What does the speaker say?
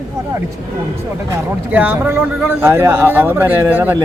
അടിച്ച് പൊളിച്ച് തൊട്ടെ കാറോടിച്ച്. ക്യാമറ ഉള്ളതുകൊണ്ടാണ്. അവൻ പെരേരനെ.